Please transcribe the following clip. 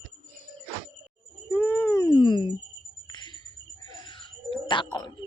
Takot.